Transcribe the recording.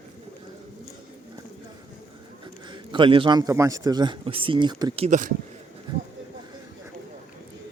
Коліжанка, бачите, вже в осінніх прикидах.